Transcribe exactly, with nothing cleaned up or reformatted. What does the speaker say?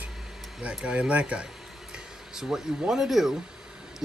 That guy and that guy. So what you want to do